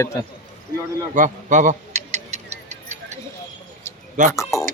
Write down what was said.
ಬಾ ಬಾ ಬಾ ಬಾ.